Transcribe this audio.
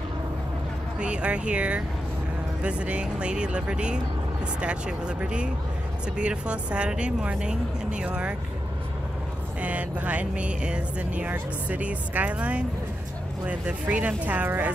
We are here visiting Lady Liberty, the Statue of Liberty. It's a beautiful Saturday morning in New York. And behind me is the New York City skyline with the Freedom Tower as